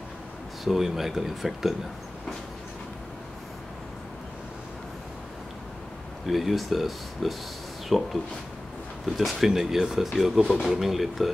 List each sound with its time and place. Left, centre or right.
0.7 s speech: centre
6.2 s speech: centre